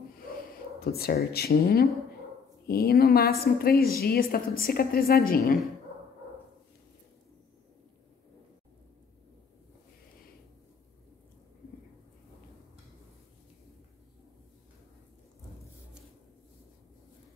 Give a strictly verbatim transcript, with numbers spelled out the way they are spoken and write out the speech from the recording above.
Tudo certinho. E no máximo três dias tá tudo cicatrizadinho.